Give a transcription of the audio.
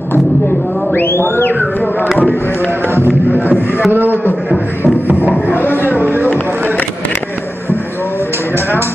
Dalawa to.